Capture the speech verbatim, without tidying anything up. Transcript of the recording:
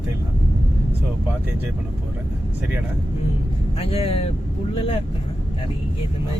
எல்லாம். ஸோ பார்த்து என்ஜாய் பண்ண போகிறேன். சரியாடா? ம், அங்கே புல்லெல்லாம் இருக்குமா நிறைய இந்த மாதிரி.